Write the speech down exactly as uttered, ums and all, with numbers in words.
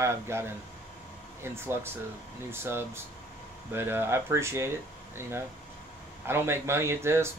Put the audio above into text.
I've got an influx of new subs, but uh, I appreciate it. You know, I don't make money at this.